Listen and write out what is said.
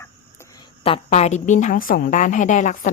ตัดปลายริบบิ้นทั้งสองด้านให้ได้ลักษ